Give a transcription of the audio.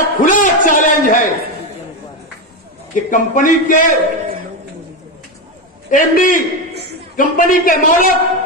खुला चैलेंज है कि कंपनी के एमडी, कंपनी के मालिक।